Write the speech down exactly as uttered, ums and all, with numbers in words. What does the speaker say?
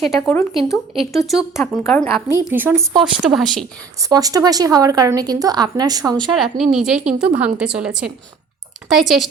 সেটা করুন, কিন্তু একটু চুপ থাকুন, কারণ আপনি ভীষণ স্পষ্টভাষী। স্পষ্টভাষী হওয়ার কারণে কিন্তু আপনার সংসার আপনি নিজেই কিন্তু ভাঙতে চলেছেন। তাই চেষ্টা।